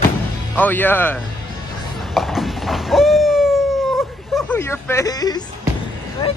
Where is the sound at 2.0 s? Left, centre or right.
Centre.